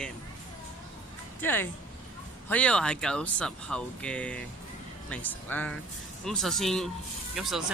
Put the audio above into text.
即係可以話係90後嘅零食啦。咁首先。